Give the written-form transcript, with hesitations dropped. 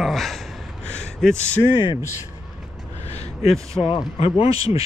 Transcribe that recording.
It seems if I wash the